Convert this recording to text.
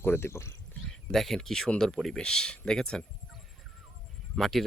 করে দেব। দেখেন কি সুন্দর পরিবেশ, দেখেছেন মাটির।